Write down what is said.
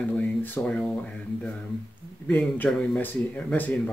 Handling soil and being generally messy environment.